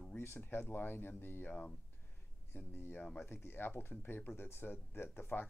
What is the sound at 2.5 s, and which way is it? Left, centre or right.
Speech, left.